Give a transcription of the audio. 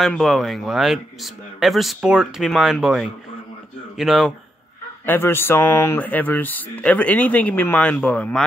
Mind-blowing, right? Every sport can be mind-blowing. You know, every song, anything can be mind-blowing.